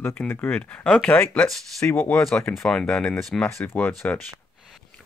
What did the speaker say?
Look in the grid. Okay, let's see what words I can find then in this massive word search.